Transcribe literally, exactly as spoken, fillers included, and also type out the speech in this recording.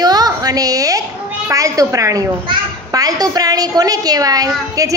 અને એક પાલતુ પ્રાણીઓ. પાલતુ પ્રાણી કોને કહેવાય? કે જે